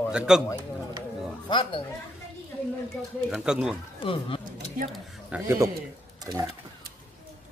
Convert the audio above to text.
Rắn cân. Rắn cân luôn. Đấy, tiếp tục cả nhà.